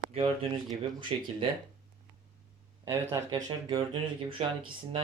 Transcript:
Gördüğünüz gibi bu şekilde. Evet arkadaşlar, gördüğünüz gibi şu an ikisinden